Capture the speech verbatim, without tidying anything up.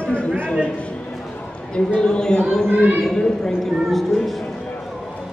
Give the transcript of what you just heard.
Season, so they really only have one year together, Frank and Rooster.